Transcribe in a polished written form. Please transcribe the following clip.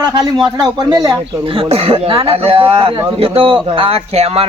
ખાલી મોથડા ઉપર મેલ્યા. ના ના, અલ્યા, એ તો આ ખેમા.